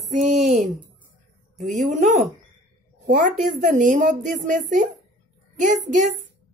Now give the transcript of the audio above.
Machine. Do you know what is the name of this machine? Guess, guess.